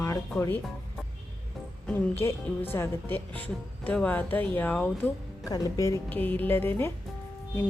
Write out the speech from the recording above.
ಮಾಡ್ಕೊಳ್ಳಿ, ನಿಮಗೆ ಯೂಸ್ ಆಗುತ್ತೆ. ಶುದ್ಧವಾದ ಯಾವುದು ಕಲಬೆರಿಕೆ ಇಲ್ಲದೇ.